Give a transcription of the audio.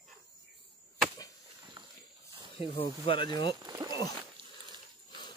ହେ ଭଗବାନ।